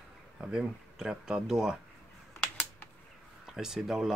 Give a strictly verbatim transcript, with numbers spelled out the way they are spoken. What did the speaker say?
Avem treapta a doua. Hai să-i dau la